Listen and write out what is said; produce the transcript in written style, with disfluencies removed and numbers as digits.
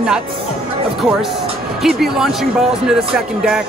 Nuts, of course. He'd be launching balls into the second deck.